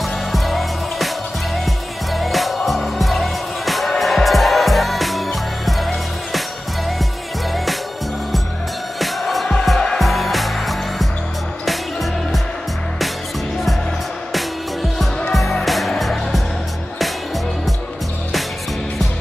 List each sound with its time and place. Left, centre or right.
0.0 s music: centre
9.0 s music: centre
14.3 s music: centre